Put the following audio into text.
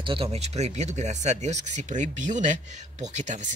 Totalmente proibido, graças a Deus que se proibiu, né? Porque estava se